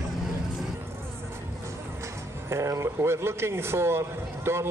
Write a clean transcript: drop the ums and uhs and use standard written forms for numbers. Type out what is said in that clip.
We're looking for Don.